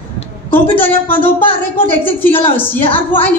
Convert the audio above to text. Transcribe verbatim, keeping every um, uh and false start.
Computer ya pando pa record exact figure lang siya ar pho aini.